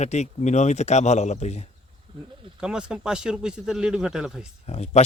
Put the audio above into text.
साठी मिनिमम इथं काय भाव लागला पाहिजे? कमास कम 500 रुपयाची तर लीड भेटायला पाहिजे. म्हणजे.